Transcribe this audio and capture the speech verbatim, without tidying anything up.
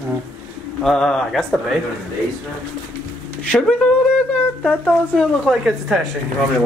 Uh, I guess the basement. Basement? Should we go to the basement? That doesn't look like it's attached to anything.